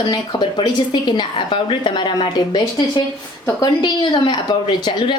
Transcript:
તમને ખબર પડી જશે કે ના, આ પાવડર તમારા માટે બેસ્ટ છે. તો કન્ટિન્યુ તમે આ પાવડર ચાલુ રાખો.